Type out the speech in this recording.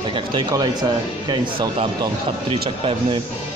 Tak jak w tej kolejce Kane z Southampton, hat-triczek pewny.